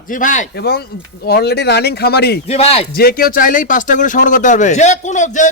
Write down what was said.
জি ভাই। এবং already running খামারি। জি ভাই। যে কেউ চাইলেই পাঁচটা করে সংগ্রহ করতে পারবে। যে কোনো।